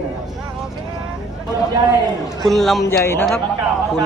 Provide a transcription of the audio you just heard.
คุณลำไยนะครับ คุณ